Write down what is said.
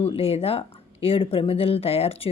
లేదా 7 ప్రమిదలు తయారు.